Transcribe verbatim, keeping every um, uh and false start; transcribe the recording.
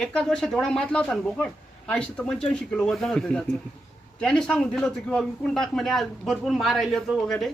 एकाच वर्षात एवढा मातला होता ना बोकड, ऐंशी तर पंच्याऐंशी किलो वजन होतं त्याचं. त्याने सांगून दिलं होतं की बा विकून टाक म्हणे, आज भरपूर मारायला येतो वगैरे.